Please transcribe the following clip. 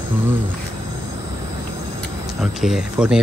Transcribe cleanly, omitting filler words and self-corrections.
โอเค พวกนี้